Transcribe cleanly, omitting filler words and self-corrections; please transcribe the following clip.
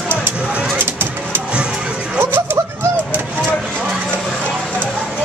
What the fuck is that?